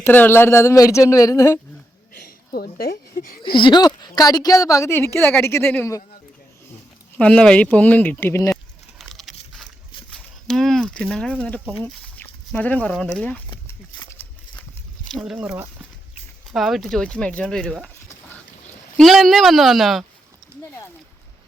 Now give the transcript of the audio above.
ഇത്ര ഉള്ളായിരുന്നു, അതും മേടിച്ചോണ്ട് വരുന്നത്. അയ്യോ, കടിക്കാതെ പകുതി എനിക്കിതാ കടിക്കുന്നതിന് മുമ്പ്. വന്ന വഴി പൊങ്ങും കിട്ടി. പിന്നെ ചിന്നങ്ങാഴം വന്നിട്ട് പൊങ്ങും. മധുരം കുറവുണ്ടല്ലേ? മധുരം കുറവാ. പാവിട്ട് ചോദിച്ച് മേടിച്ചോണ്ട് വരുവാ. നിങ്ങൾ എന്നേ വന്നതാന്നോ?